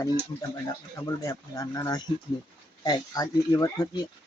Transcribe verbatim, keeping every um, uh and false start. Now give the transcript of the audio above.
উল্টাপাল্টা কথা বলবে, আপনারা নানা শিখবে। এক, আর দ্বিতীয় হচ্ছে।